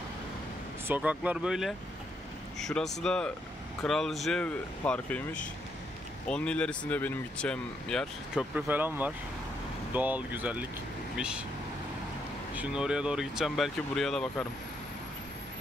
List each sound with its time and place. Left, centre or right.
0.8 s speech: centre
12.5 s speech: centre